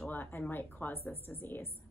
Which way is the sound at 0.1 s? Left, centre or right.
Left.